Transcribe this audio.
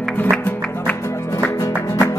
(no speech)